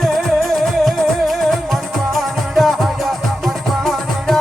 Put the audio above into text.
મારી પાણીડા.